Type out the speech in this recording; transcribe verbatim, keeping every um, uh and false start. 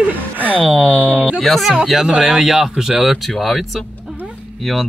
O, ja sam jedno vreme jako želeo čivavicu. I onda.